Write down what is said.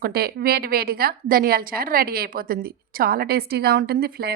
వేడి వేడిగా ధనియాల చారు రెడీ అయిపోతుంది. చాలా టేస్టీగా ఉంటుంది. ఫ్లేవర్.